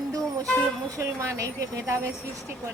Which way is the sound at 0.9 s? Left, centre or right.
Right.